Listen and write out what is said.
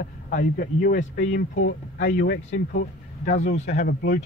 You've got USB input, AUX input. It does also have a Bluetooth.